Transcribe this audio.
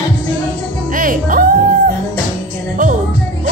Hey, oh, oh.